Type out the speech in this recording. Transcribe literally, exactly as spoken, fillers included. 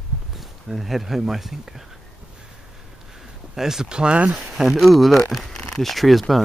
And head home, I think. That is the plan. And ooh, look, this tree is burnt.